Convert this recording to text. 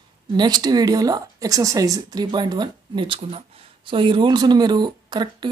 Next వీడియోలో exercise 3.1 నేర్చుకుందాం. So ఈ రూల్స్ని మీరు కరెక్ట్గా.